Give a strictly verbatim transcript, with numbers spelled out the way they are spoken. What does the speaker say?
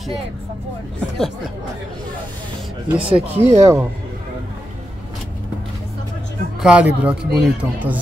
Esse aqui é, ó, o calibre, ó, que bonitão. Tá.